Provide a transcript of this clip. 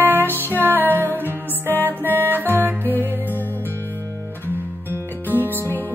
Passions that never give. It keeps me.